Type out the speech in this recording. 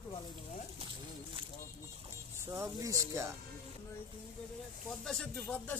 সব রিস্কা। পদ্মা সেতু, পদ্মা।